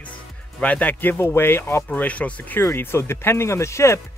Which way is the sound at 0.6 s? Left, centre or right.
Left.